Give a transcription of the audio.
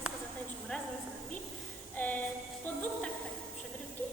Zatańczą razem z nami. Po dwóch taktach przegrywki.